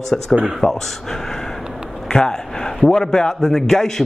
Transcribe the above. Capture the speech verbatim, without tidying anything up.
That's got to be false. Okay, what about the negation?